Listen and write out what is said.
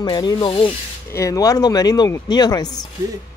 Merino, Eduardo Merino Gutiérrez. Sí.